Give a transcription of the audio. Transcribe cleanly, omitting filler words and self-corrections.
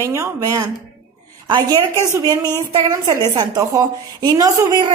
Vean. Ayer que subí en mi Instagram se les antojó y no subí.